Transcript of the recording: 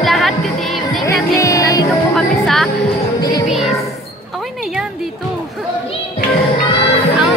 Lahat, good evening. Nandito po kami sa Libis. Okay na yan dito.